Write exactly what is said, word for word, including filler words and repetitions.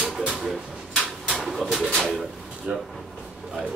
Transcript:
Best dress, because of the eye, right? Yep. The eye.